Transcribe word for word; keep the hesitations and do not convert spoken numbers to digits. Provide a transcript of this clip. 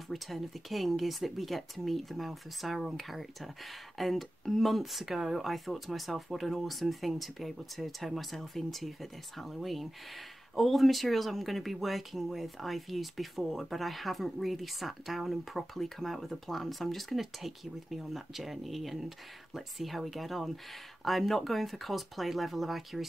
Return of the King is that we get to meet the Mouth of Sauron character. And months ago I thought to myself, what an awesome thing to be able to turn myself into for this Halloween. All the materials I'm going to be working with I've used before, but I haven't really sat down and properly come out with a plan. So I'm just going to take you with me on that journey and let's see how we get on. I'm not going for cosplay level of accuracy.